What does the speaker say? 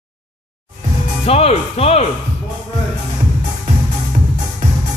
Toes, toes.